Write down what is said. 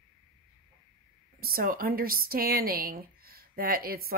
So understanding that it's